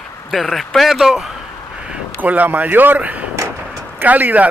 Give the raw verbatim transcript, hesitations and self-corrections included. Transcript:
De respeto, con la mayor calidad.